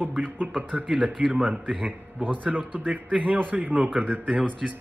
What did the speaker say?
बिल्कुल पत्थर की लकीर मानते हैं। बहुत से लोग तो देखते हैं और फिर इग्नोर कर देते हैं उस चीज़।